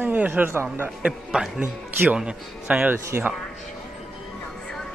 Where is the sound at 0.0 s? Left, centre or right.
Right.